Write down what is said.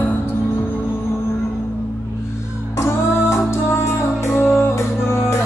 Tanto amor.